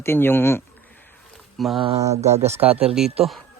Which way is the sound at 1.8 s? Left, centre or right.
Centre.